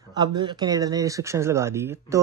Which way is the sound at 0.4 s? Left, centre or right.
Centre.